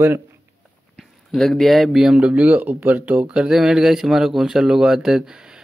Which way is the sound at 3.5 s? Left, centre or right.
Centre.